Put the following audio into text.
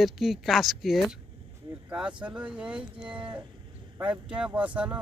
এর কি কাজ কি? এর কাজ হলো এই যে পাইপটা বসানো।